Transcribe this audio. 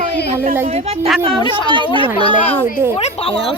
কি ভালো লাগছে, কি যে মিষ্টি, কি ভালো লাগে এদের। এরাও।